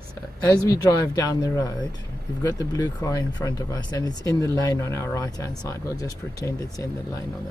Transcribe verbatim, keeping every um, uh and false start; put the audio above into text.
So as we drive down the road, we've got the blue car in front of us and it's in the lane on our right hand side. We'll just pretend it's in the lane on the